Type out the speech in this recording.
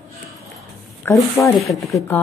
கருப்பாக இருக்கிறதுக்கு.